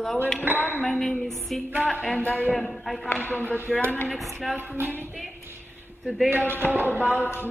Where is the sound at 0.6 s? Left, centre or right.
Left.